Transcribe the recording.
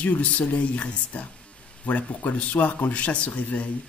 Yeux, le soleil y resta. Voilà pourquoi le soir, quand le chat se réveille,